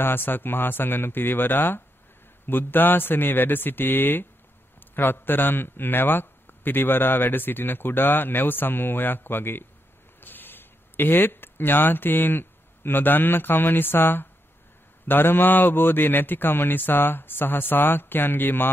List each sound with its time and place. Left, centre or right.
0.0 s speech: left